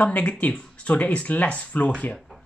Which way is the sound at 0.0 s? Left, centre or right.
Left.